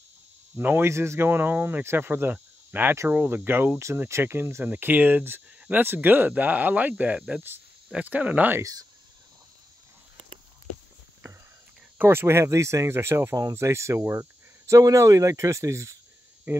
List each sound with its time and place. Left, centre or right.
0.6 s speech: right
12.0 s speech: right
14.7 s speech: right